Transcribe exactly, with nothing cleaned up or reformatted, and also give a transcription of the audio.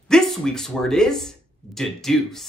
This week's word is deduce.